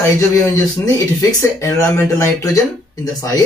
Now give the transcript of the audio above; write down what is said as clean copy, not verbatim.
Rhizobium ఏం చేస్తుంది? It fix environmental nitrogen in the soil.